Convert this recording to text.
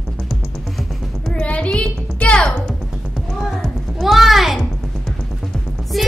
Ready, go. 1, 1,